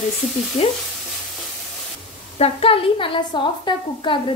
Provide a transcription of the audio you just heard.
ரெசிபிக்கு. தக்காளி நல்லா சாஃப்டாக குக் ஆகுற.